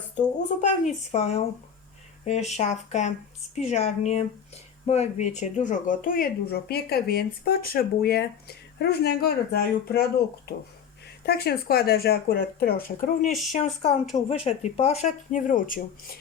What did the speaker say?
Uzupełnić swoją szafkę, spiżarnię, bo jak wiecie, dużo gotuję, dużo piekę, więc potrzebuję różnego rodzaju produktów. Tak się składa, że akurat proszek również się skończył, wyszedł i poszedł, nie wrócił.